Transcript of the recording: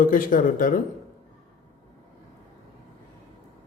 లోకేష్ గారు ఉంటారు.